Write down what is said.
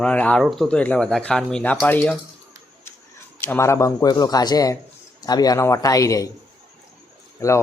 આરોટતો હતો એટલે બધા ખાન મેં ના પાડી. અમારા બંકો એકલો ખાશે, આ બી આના વટા આવી રહી એટલે.